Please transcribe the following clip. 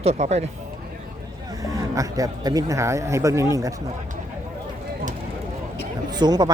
ตรวจขอไปเลย อ่ะเดี๋ยวแต่มินหาให้เบิ่งนิ่งๆกัน ครับสูงประมาณ